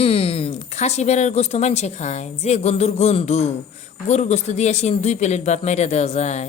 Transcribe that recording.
খাসি বেড়ার গোস্ত মানুষে খায়, যে গন্ধুর গন্ধু, গরুর গোস্ত দিয়ে আসিন 2 প্লেট ভাত মাইরা দেওয়া যায়।